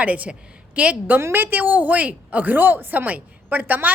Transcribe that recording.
છે કે ગમે તેવો હોય અઘરો સમય, પણ તમારે.